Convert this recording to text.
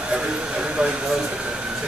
Everybody knows that.